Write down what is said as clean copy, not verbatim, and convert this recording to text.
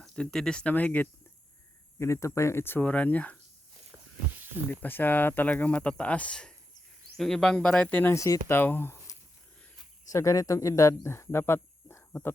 20 days na mahigit. Ganito pa yung itsura niya. Hindi pa siya talagang matataas. Yung ibang variety ng sitaw, sa ganitong edad, dapat.